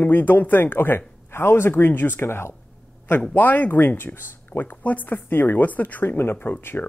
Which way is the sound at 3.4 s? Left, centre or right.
Left.